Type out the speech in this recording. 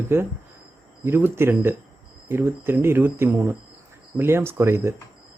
22, 22, 23 milliamps குறையுது.